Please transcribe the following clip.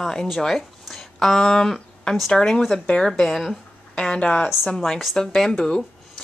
Enjoy. I'm starting with a bare bin and some lengths of bamboo.